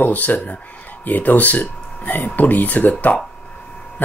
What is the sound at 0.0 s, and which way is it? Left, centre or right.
Speech, left.